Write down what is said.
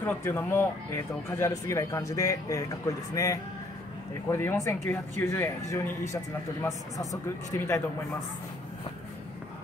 黒っていうのも、カジュアルすぎない感じで、かっこいいですね。これで4990円、非常にいいシャツになっております。早速着てみたいと思います。